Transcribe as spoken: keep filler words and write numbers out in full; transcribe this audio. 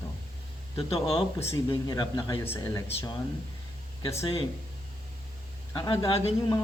Totoo, posibleng hirap na kayo sa election kasi ang aga-aga niyong mga.